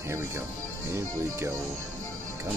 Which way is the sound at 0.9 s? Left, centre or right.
Right.